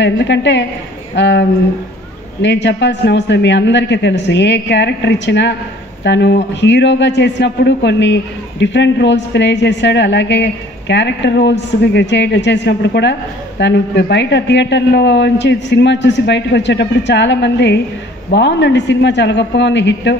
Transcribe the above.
ఎందుకంటే నేను చెప్పాల్సిన అవసరం మీ అందరికీ తెలుసు, ఏ క్యారెక్టర్ ఇచ్చినా తను హీరోగా చేసినప్పుడు కొన్ని different roles play చేశాడు. అలాగే క్యారెక్టర్ రోల్స్ చేసినప్పుడు కూడా తను బయట థియేటర్లో నుంచి సినిమా చూసి బయటకు వచ్చేటప్పుడు చాలామంది బాగుందండి సినిమా, చాలా గొప్పగా ఉంది, హిట్.